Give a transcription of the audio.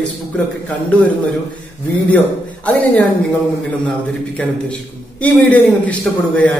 ഫേസ്ബുക്കിലൊക്കെ കണ്ടുവരുന്നൊരു video, അതിനെ ഞാൻ നിങ്ങൾ മുന്നിലൊന്ന് അവതരിപ്പിക്കാൻ ഉദ്ദേശിക്കുന്നു. ഈ വീഡിയോ നിങ്ങൾക്ക് ഇഷ്ടപ്പെടുകയാണെങ്കിൽ